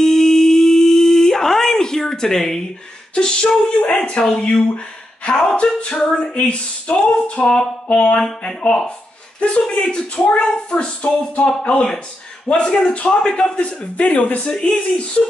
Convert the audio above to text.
I'm here today to show you and tell you how to turn a stovetop on and off. This will be a tutorial for stovetop elements. Once again, the topic of this video, this is easy, super